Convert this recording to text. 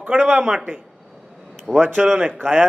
પકડવા માટે વચન અને કાયા.